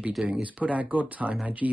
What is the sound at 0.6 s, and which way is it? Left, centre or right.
Speech, right.